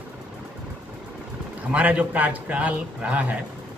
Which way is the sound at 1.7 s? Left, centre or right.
Centre.